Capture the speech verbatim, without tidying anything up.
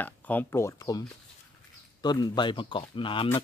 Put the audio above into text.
ของโปรดผม ต้นใบมะกอกน้ำนะ